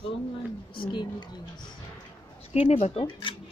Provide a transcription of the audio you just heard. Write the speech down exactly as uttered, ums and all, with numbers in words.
Oo nga, skinny jeans. Skinny ba to?